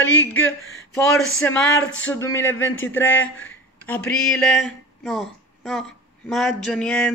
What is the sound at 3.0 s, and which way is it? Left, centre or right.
Speech, left.